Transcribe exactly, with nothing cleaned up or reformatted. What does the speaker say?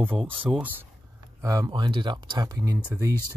Volt source. Um, I ended up tapping into these two.